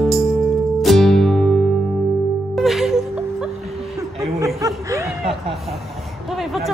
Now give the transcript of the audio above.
È unico. Vabbè, facciamo.